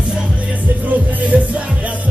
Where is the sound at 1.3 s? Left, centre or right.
Centre.